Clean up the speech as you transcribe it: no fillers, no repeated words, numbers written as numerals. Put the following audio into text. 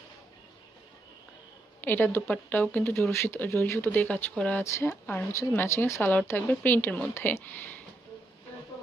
এটার দোপাট্টাও কিন্তু জরি সুতো দিয়ে কাজ করা আছে। আর হচ্ছে ম্যাচিংয়ের সালোয়ার থাকবে প্রিন্টের মধ্যে।